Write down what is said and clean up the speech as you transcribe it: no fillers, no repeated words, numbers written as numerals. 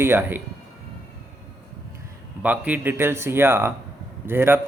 आहे. बाकी डिटेल्स या जाहिरात.